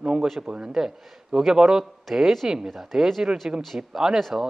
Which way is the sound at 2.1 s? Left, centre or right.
Centre.